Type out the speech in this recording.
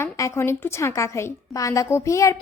এখন একটু ছাঁকা খাই। বাঁধাকপি আর।